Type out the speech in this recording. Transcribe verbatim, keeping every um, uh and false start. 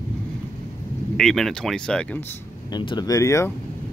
eight minute twenty seconds into the video.